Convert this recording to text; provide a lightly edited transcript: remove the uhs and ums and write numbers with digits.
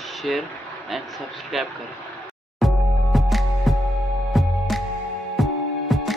Share and subscribe करा.